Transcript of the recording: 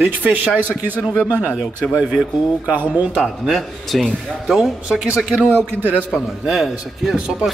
Se a gente fechar isso aqui, você não vê mais nada. É o que você vai ver com o carro montado, né? Sim. Então, só que isso aqui não é o que interessa pra nós, né? Isso aqui é só pra